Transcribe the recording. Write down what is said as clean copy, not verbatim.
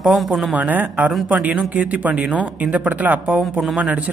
அப்பாவும் பொண்ணுமான அருண் பாண்டியனும் கீர்த்தி பாண்டியனும் இந்த படத்துல அப்பாவும் பொண்ணுமா நடிச்சிருக்காங்க.